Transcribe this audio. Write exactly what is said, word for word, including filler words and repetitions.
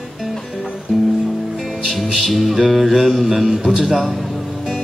清醒的人们不知道。